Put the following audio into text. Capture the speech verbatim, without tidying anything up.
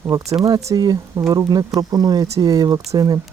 Вакцинації виробник пропонує цієї вакцини.